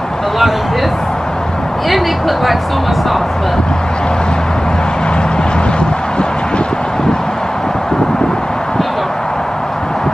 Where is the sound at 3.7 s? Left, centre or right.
Left.